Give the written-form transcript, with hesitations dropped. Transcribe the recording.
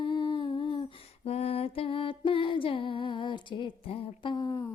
వాతాత్మజార్చిత.